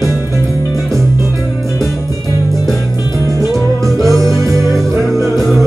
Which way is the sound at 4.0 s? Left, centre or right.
Right.